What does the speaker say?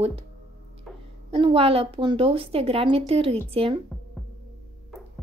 În oală pun 200 grame tărâțe.